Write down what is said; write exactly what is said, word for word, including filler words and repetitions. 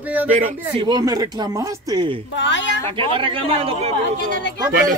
Pero si vos me reclamaste. Vaya. ¿Para qué andas reclamando, pues, bruto? Cuando